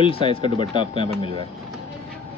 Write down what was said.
Full size का दुपट्टा आपको यहाँ पे मिल रहा है।